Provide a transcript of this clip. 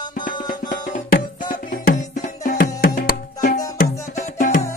මා මව් කුස පිළිසිඳ දස මසකට.